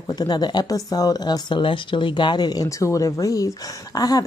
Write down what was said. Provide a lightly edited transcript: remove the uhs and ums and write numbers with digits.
With another episode of Celestially Guided Intuitive Reads. I have